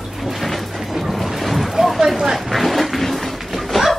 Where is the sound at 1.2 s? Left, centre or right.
Centre.